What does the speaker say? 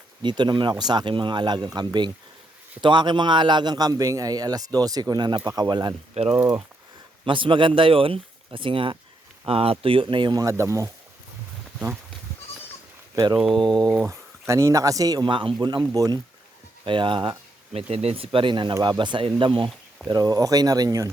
Dito naman ako sa aking mga alagang kambing. Itong aking mga alagang kambing ay alas 12 ko na napakawalan. Pero mas maganda yon kasi nga tuyo na yung mga damo, no? Pero kanina kasi umaambon-ambon, kaya may tendency pa rin na nababasa yung damo. Pero okay na rin yun.